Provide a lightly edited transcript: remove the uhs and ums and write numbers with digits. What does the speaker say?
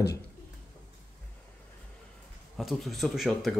A tu, co tu się od tego